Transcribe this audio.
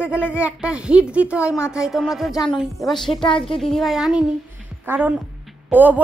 গেলে যে একটা হিট দিতে হয় মাথায়, তোমরা তো জানোই। এবার সেটা আজকে দিদিভাই আনিনি, কারণ ও।